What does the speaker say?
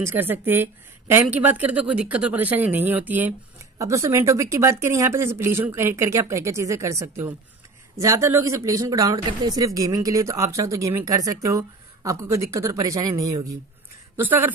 कर सकते हैं। टाइम की बात करें तो कोई दिक्कत और परेशानी नहीं होती है। अब दोस्तों मेन टॉपिक की बात करें, यहाँ पे इस एप्लीकेशन को कनेक्ट करके आप क्या क्या चीज़ें कर सकते हो। ज़्यादातर लोग इस एप्लीकेशन को डाउनलोड करते हैं सिर्फ गेमिंग के लिए, तो आप चाहो तो गेमिंग कर सकते हो, आपको कोई दिक्कत और परेशानी नहीं होगी। दोस्तों अगर